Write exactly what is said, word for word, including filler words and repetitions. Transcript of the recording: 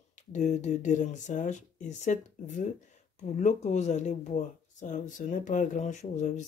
de, de, de rinçage et sept vœux pour l'eau que vous allez boire. Ça, ce n'est pas grand-chose.